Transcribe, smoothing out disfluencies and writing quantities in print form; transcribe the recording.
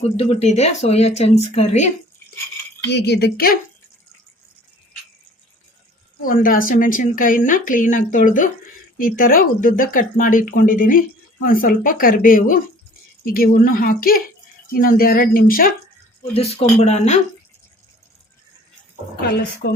ಕುದ್ದುಬಿಟ್ಟಿದೆ soya chunks curry. ಈಗ ಇದಕ್ಕೆ ಒಂದು ಹಸಿಮೆಣ್ಸಿನ್ಕಾಯಿನ ಕ್ಲೀನಾಗಿ ತೊಳೆದು ಈ ಥರ ಉದ್ದುದ್ದ ಕಟ್ ಮಾಡಿ ಇಟ್ಕೊಂಡಿದ್ದೀನಿ. ಒಂದು ಸ್ವಲ್ಪ ಕರಿಬೇವು. ಈಗ ಇವನ್ನು ಹಾಕಿ ಇನ್ನೊಂದು 2 ನಿಮಿಷ ಕುದಿಸ್ಕೊಂಬಿಡೋಣ. ಕಲಸ್ಕೊಂಡ್.